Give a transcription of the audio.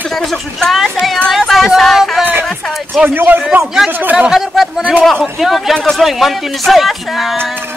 Pasay, ay, pasay, pasay. Oh, ñuqayku Trabajadorkunata munani. Ñuqa huk tipo llankaswan mantenisayki.